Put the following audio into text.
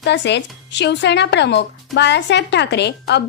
तसेच शिवसेना प्रमुख बाळासाहेब ठाकरे.